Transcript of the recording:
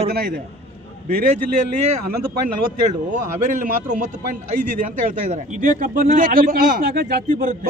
ಜನ ಇದೆ. ಬೇರೆ ಜಿಲ್ಲೆಯಲ್ಲಿ 11.47, ಹಾವೇರಿಯಲ್ಲಿ ಮಾತ್ರ 9.5 ಇದೆ ಅಂತ ಹೇಳ್ತಾ ಇದ್ದಾರೆ. ಇದೇ ಕಬ್ಬನ್ನ ಅಲ್ಲಿ ಕಳಿಸಿದಾಗ ಜಾಸ್ತಿ ಬರುತ್ತೆ.